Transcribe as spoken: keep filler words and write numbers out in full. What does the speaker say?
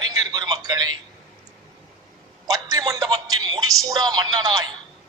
அறிஞர் பெருமக்களே, பட்டி மண்டபத்தின் முடிசூடா மன்னனாய்.